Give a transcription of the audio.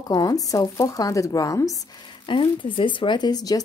Cones, so 400 grams, and this red is just